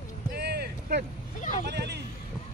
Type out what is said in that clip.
Balik Ali.